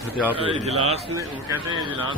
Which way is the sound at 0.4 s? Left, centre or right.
Centre.